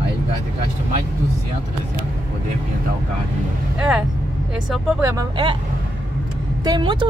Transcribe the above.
Aí ele gastou mais de 200, 300 pra poder pintar o carro de novo. É, esse é o problema. É, tem muito.